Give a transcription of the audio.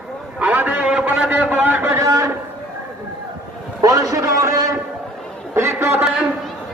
আমাদের এই ওখানে গোয়াস বাজার অনুষ্ঠিত হবে।